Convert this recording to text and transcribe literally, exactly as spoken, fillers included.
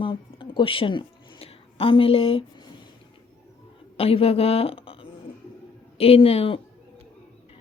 Question. ಆಮೇಲೆ ಇವಾಗ ಏನು.